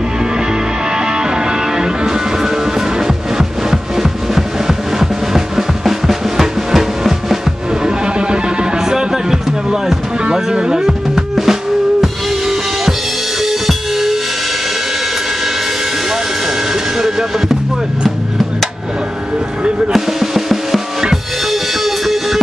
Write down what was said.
Еще одна песня Владимир Владимирович. Ребята подходят. Мебель.